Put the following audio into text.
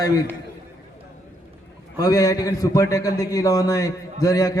पाहूया या ठिकाणी सुपर टॅकल देखील ऑन आहे. जर या.